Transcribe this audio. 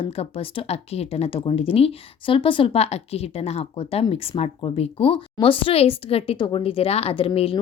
1 ಕಪ್ಪಷ್ಟು ಅಕ್ಕಿ ಹಿಟ್ಟನ್ನು ತೊಗೊಂಡಿದ್ದೀನಿ. ಸ್ವಲ್ಪ ಸ್ವಲ್ಪ ಅಕ್ಕಿ ಹಿಟ್ಟನ್ನು ಹಾಕೋತಾ ಮಿಕ್ಸ್ ಮಾಡ್ಕೊಳ್ಬೇಕು. ಮೊಸರು ಎಷ್ಟು ಗಟ್ಟಿ ತೊಗೊಂಡಿದ್ದೀರಾ ಅದ್ರ ಮೇಲೂ.